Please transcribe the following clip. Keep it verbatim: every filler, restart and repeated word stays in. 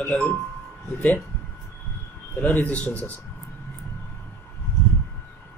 काय होईल, इथे त्याला रेझिस्टन्स असेल.